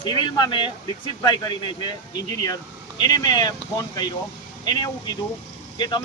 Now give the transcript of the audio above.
સિવિલમાં મેં દીક્ષિતભાઈ કરીને છે એન્જિનિયર, એને મેં ફોન કર્યો. એને એવું કીધું કે તમે